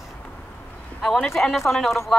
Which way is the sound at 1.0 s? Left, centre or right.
Centre.